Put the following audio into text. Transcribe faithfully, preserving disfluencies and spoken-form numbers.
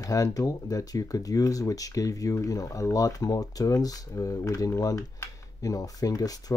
Handle that you could use, which gave you, you know, a lot more turns uh, within one, you know, finger stroke.